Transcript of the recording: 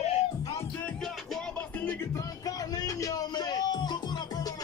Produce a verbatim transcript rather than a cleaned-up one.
Amteka kwa basi migi tranka na imiome. Tokora.